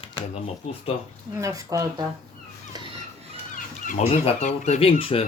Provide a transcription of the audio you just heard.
Wiadomo, pusto. No szkoda. Może za to te większe.